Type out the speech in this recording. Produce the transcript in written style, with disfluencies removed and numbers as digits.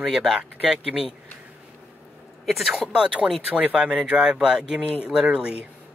We get back, okay? Give me, it's about 20, 25 minute drive, but give me literally